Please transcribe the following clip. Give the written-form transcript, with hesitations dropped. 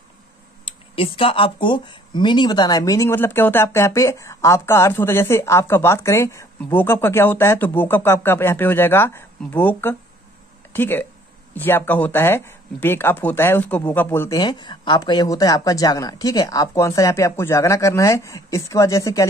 इसका आपको मीनिंग बताना है। मीनिंग मतलब क्या होता है आपका यहाँ पे आपका अर्थ होता है। जैसे आपका बात करें वोकअप का क्या होता है, तो वोकअप का आपका यहाँ पे हो जाएगा वोक, ठीक है, ये आपका होता है वेकअप होता है, उसको वोकअप बोलते हैं। आपका ये होता है आपका जागना, ठीक है। आपको आंसर यहाँ पे आपको जागना करना है। इसके बाद जैसे क्या